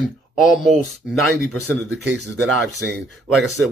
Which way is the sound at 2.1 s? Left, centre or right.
Right.